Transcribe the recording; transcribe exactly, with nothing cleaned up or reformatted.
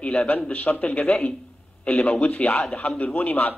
إلى بند الشرط الجزائي اللي موجود في عقد حمدو الهوني مع.